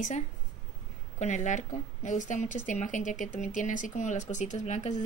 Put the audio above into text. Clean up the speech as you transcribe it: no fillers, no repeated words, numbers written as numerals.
Con el arco. Me gusta mucho esta imagen ya que también tiene así como las cositas blancas.